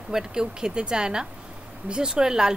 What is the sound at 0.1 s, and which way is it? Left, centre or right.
A woman's voice, centre.